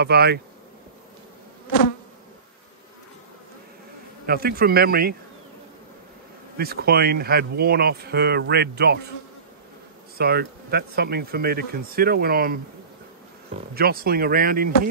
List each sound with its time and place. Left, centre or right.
0.0 s speech: right
4.3 s speech: right
6.6 s speech: right
10.1 s speech: right
13.7 s speech: right